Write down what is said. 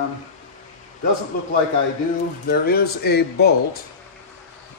Doesn't look like I do. There is a bolt.